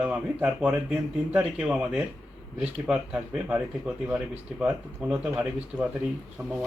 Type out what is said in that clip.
আমি। তারপরের দিন 3 তারিখেও আমাদের বৃষ্টিপাত থাকবে, ভারী থেকে অতি ভারী বৃষ্টিপাত, মূলত ভারী বৃষ্টিপাতেরই সম্ভাবনা।